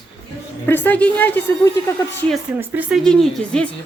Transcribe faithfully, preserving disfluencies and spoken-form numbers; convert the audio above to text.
Присоединяйтесь, вы будете как общественность. Присоединитесь. Здесь.